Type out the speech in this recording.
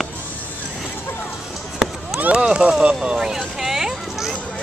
Whoa! Are you okay?